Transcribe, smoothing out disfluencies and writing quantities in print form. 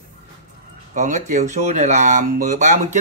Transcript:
Còn cái chiều xuôi này là 39.